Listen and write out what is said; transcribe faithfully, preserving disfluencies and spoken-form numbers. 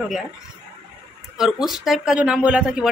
हो गया है। और उस टाइप का जो नाम बोला था कि।